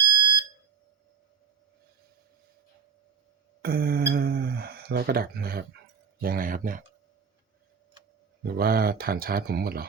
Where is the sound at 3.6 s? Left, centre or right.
Right.